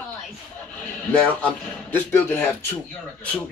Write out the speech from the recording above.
Now, this building have two.